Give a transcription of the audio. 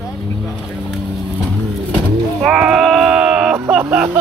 Oh!